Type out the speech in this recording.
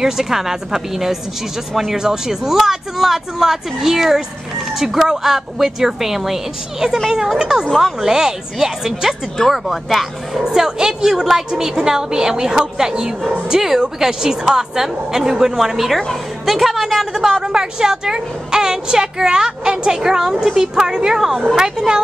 Years to come as a puppy, you know, since she's just 1 year old. She has lots and lots and lots of years to grow up with your family. And she is amazing. Look at those long legs. Yes, and just adorable at that. So if you would like to meet Penelope, and we hope that you do because she's awesome and who wouldn't want to meet her, then come on down to the Baldwin Park Shelter and check her out and take her home to be part of your home. Right, Penelope?